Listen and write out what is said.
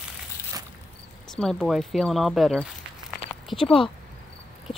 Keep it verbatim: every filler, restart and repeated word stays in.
It's my boy feeling all better. Get your ball. Get